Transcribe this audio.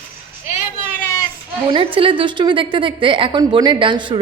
বোনের ছেলে দুষ্টুমি দেখতে দেখতে এখন বোনের ডান্স শুরু।